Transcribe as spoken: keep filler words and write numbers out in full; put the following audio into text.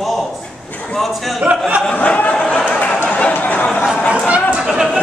Balls. Well, I'll tell you.